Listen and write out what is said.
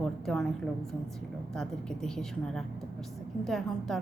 ভর্তি অনেক লোকজন ছিল, তাদেরকে দেখে শুনে রাখতে পারছে। কিন্তু এখন তো আর।